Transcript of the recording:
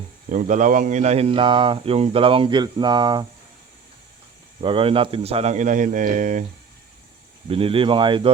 Yung dalawang inahin na, yung dalawang gilt na gagawin natin sanang inahin eh binili, mga idol.